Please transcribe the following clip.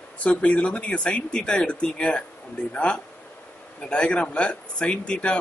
So இப்போ இதில் வந்து நீங்கள் சைன் தீட்டா எடுத்தீங்க அப்படின்னா இந்த டயக்ராமில் சைன் தீட்டா.